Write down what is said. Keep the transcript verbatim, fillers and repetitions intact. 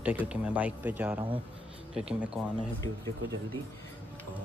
क्योंकि मैं बाइक पे जा रहा हूँ, क्योंकि मेरे को आना है ट्यूसडे को जल्दी।